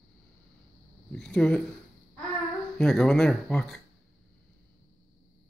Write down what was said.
You can do it. Yeah, go in there. Walk.